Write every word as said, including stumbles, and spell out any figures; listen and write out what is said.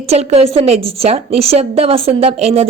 Rachel Carson രചിച്ച നിശബ്ദ വസന്തം എന്ന.